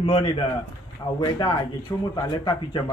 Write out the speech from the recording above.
မၢန့ၣ်ဒီး အဝဲဒၣ်ယဆိကမိၣ်သးလၢတၢ်ဖံးစၢၤမၤ